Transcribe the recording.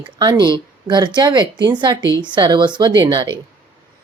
आणि घरच्या व्यक्तींसाठी सर्वस्व देणारे.